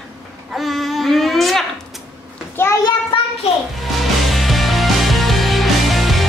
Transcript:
Ya, ya, paque.